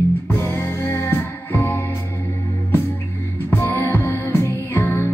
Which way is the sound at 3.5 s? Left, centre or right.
Left.